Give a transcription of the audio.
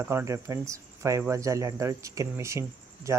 కావాలంటే friends, fibre జాలి అంటారు, చికెన్ మిషన్ జాలి.